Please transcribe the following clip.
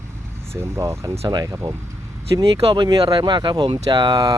เสริมหล่อกันสักหน่อยครับผม คลิปนี้ก็ไม่มีอะไรมากครับผมจะ